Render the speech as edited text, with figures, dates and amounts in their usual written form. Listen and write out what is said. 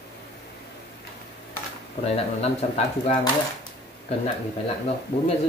Con này nặng là 580 g nhé. Cần nặng thì phải nặng thôi, 4,5 m.